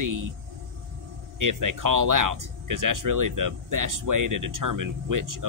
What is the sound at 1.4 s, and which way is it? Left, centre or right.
Speech, right.